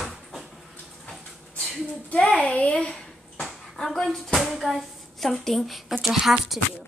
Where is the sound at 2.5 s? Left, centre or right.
Left; by 5.9 s centre.